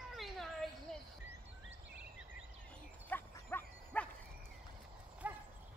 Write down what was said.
Very nice, Miss.